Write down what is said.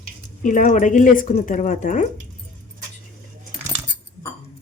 ఇలా వడగిల్లేసుకున్న తర్వాత.